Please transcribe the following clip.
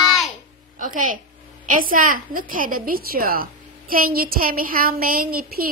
Okay, Elsa, look at the picture. Can you tell me how many